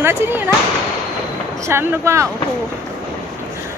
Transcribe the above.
นะที่นี่นะ ฉันนึกว่าโอ้โห